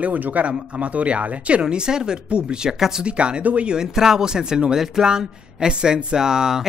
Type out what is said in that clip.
Volevo giocare amatoriale, c'erano i server pubblici a cazzo di cane dove io entravo senza il nome del clan e senza.